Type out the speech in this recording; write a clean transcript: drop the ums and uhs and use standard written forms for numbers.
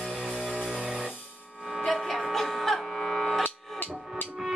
Death Camp.